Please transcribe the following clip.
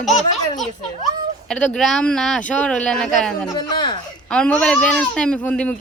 এটা তো গ্রাম না, শহর হইলে না কারেন্ট। আমার মোবাইলে ব্যালেন্স নাই, আমি ফোন দিব।